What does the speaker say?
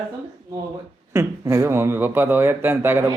Mummy papa તો હોય જ તે ને તાકે.